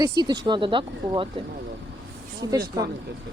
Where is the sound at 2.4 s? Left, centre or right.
Centre.